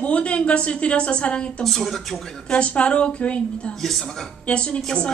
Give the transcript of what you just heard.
모든 것을 들여서 사랑했던 それが教会なんです。 그것이 바로 교회입니다. イエス様が 예수님께서.